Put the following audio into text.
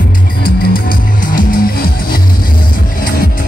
(no speech)